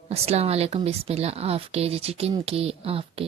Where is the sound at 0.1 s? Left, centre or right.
Right.